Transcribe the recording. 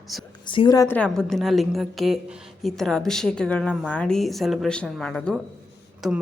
ಶಿವರಾತ್ರಿ ಹಬ್ಬದ ದಿನ ಲಿಂಗಕ್ಕೆ ಈ ಥರ ಅಭಿಷೇಕಗಳನ್ನ ಮಾಡಿ ಸೆಲೆಬ್ರೇಷನ್ ಮಾಡೋದು ತುಂಬ.